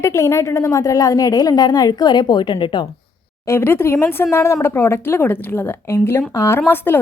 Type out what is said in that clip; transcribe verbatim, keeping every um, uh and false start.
Clean ആയിട്ടുണ്ടെന്ന് മാത്രമല്ല, അതിനിടയിലുണ്ടായിരുന്ന അഴുക്ക് വരെ പോയിട്ടുണ്ട് കേട്ടോ. Every three months എന്നാണ് നമ്മുടെ പ്രോഡക്റ്റിൽ കൊടുത്തിട്ടുള്ളത്. എങ്കിലും ആറ് മാസത്തിൽ.